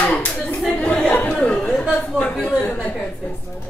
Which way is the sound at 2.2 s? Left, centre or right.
Left.